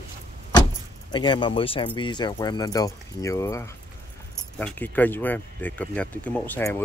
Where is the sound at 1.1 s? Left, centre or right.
Centre.